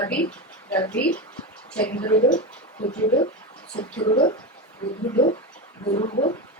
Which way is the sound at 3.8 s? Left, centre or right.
Centre.